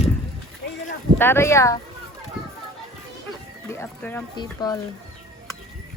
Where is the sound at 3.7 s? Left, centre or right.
Centre.